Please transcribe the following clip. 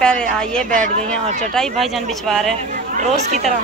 पहले आइए बैठ गई हैं और चटाई भाईजान बिछवा रहे हैं रोज़ की तरह।